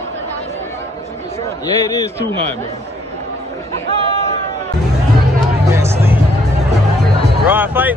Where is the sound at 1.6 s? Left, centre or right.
Centre.